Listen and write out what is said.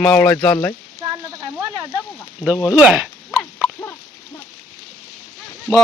मावळा चाललाय. चाललं तर काय मोल्यावर दबू का? दब.